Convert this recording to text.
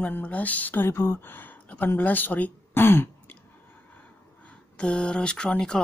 2018, sorry. Terus Chronicle.